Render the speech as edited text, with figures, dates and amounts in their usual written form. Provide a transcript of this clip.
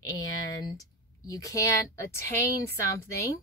And you can't attain something.